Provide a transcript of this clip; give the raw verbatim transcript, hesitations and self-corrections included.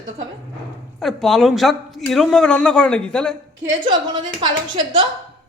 খাবে। আরে পালং শাক এরমভাবে রান্না করে নাকি তাহলে? খেয়েছো কোনোদিন পালং সেদ্ধ?